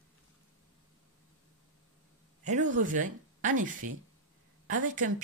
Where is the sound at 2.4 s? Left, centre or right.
Right.